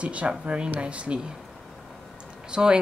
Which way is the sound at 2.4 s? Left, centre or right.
Centre.